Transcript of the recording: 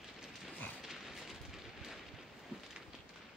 (no speech)